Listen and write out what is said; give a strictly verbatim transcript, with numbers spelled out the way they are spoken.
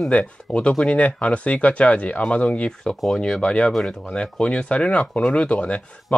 んで、お得にね、あの、スイカチャージ、Amazon ギフト購入、バリアブルとかね、購入されるのはこのルートがね、まあ、